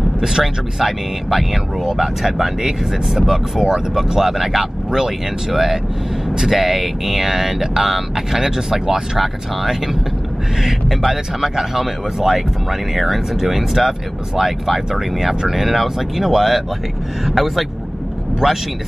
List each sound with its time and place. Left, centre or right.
0.4 s speech: centre
3.6 s speech: centre
9.2 s speech: centre
18.4 s speech: centre